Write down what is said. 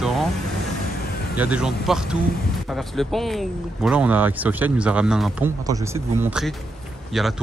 Il y a des gens de partout. On traverse le pont ou... Bon là, on a avec Sophia, il nous a ramené un pont. Attends, je vais essayer de vous montrer. Il y a la tour.